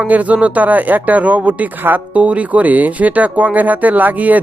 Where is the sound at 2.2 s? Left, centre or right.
Right.